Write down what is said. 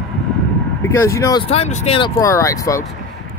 Because, you know, it's time to stand up for our rights, folks.